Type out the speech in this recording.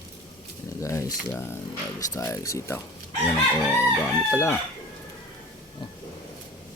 Yan guys, yan. Harvest tayo sitaw. Yan, oh, dami pala. Oh.